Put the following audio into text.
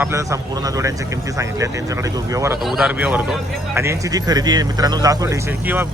आपल्याला संपूर्ण जोड्यांच्या किमती सांगितल्या. त्यांच्याकडे जो व्यवहार होतो, उदार व्यवहार होतो आणि यांची जी खरेदी आहे मित्रांनो, लासूर स्टेशन किंवा.